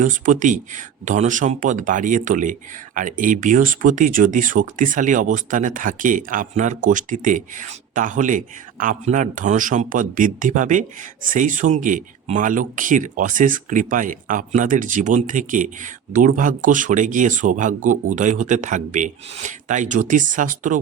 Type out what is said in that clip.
বৃহস্পতি ধনসম্পদ বাড়িয়ে তোলে। আর এই বৃহস্পতি যদি শক্তিশালী অবস্থানে থাকে আপনার কোষ্ঠীতে, তাহলে আপনার ধনসম্পদ বৃদ্ধি পাবে। সেই সঙ্গে মা লক্ষ্মীর অশেষ কৃপায় আপনাদের জীবন থেকে দুর্ভাগ্য সরে গিয়ে সৌভাগ্য উদয় হতে থাকবে। তাই জ্যোতিষশাস্ত্র।